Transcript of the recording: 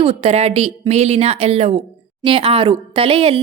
ಉತ್ತರ ಡಿ ಮೇಲಿನ ಎಲ್ಲವೂ. ಪ್ರಶ್ನೆ 6: ತಲೆಯಲ್ಲಿ.